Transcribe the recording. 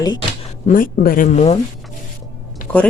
Ми беремо.